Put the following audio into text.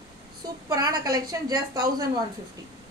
சூப்பரான collection, just 1150.